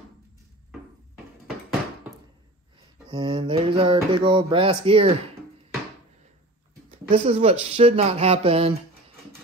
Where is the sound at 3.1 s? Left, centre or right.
Centre.